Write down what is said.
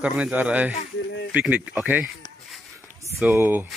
करने जा रहा है picnic, okay? So.